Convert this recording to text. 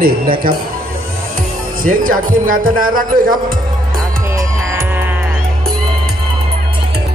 เองนะครับ เสียงจากทีมงานธนารักษ์ด้วยครับ โอเคค่ะ